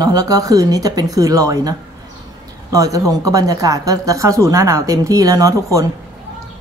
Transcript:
เนาะแล้วก็คืนนี้จะเป็นคืนลอยนะ ลอยกระทงก็บรรยากาศก็จะเข้าสู่หน้าหนาวเต็มที่แล้วเนาะทุกคน